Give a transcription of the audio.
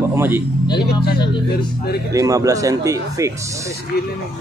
Om Haji? 15 cm fix.